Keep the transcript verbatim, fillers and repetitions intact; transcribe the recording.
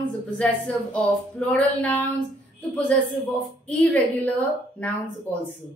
The possessive of plural nouns, the possessive of irregular nouns also.